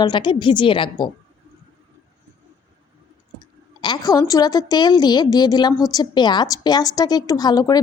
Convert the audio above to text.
ডালটাকে ভিজিয়ে রাখবো। এখন চুলাতে তেল দিয়ে দিয়ে দিলাম হচ্ছে পেঁয়াজ। পেঁয়াজটাকে একটু ভালো করে